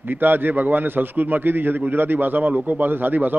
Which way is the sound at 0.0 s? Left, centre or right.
Right.